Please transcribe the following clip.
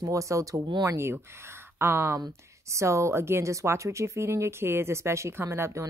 More so to warn you. So again, just watch what you're feeding your kids, especially coming up during